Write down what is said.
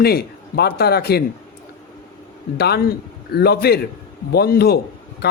বার্তা রাখেন। ডানলপের বন্ধ।